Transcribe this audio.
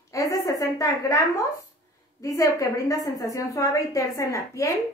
Es de 60 gramos. Dice que brinda sensación suave y tersa en la piel.